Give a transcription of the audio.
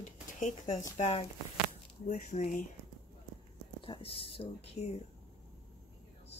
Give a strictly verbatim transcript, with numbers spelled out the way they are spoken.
Take this bag with me. That is so cute.